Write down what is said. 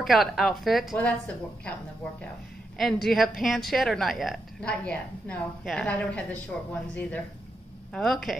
Workout outfit. Well, that's the workout and the workout. And do you have pants yet or not yet? Not yet, no. Yeah. And I don't have the short ones either. Okay.